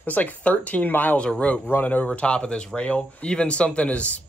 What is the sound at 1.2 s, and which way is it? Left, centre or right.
Speech, left.